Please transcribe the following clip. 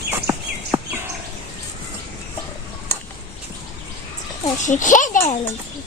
শিখে দেয়া।